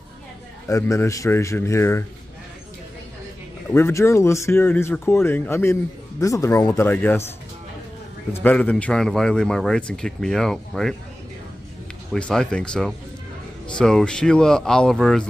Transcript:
Administration here. We have a journalist here and he's recording. I mean, there's nothing wrong with that, I guess. It's better than trying to violate my rights and kick me out, right? At least I think so. So Sheila Oliver's